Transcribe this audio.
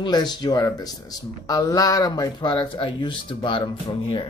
Unless you are a business. A lot of my products I used to buy them from here.